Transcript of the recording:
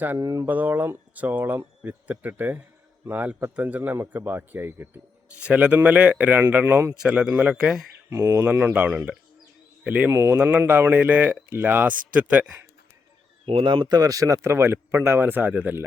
50ഓളം ചോളം വിത്തിട്ടിട്ട് 45 നമുക്ക് ബാക്കിയായി കിട്ടി. ചിലതുമ്മൽ രണ്ടെണ്ണം, ചിലതുമ്മലൊക്കെ മൂന്നെണ്ണം ഉണ്ടാവുന്നുണ്ട്. അതിൽ ഈ മൂന്നെണ്ണം ഉണ്ടാവണേൽ ലാസ്റ്റത്തെ മൂന്നാമത്തെ വെർഷൻ അത്ര വലിപ്പം ഉണ്ടാവാൻ സാധ്യതയില്ല.